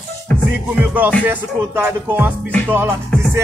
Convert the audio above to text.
5 mil graus peço, cuidado com as pistolas.